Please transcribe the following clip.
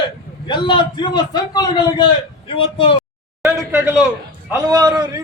ಎಲ್ಲ ಜೀವ ಸಂಕುಲಗಳಿಗೆ ಇವತ್ತು ಬೇಡಿಕೆಗಳು ಹಲವಾರು.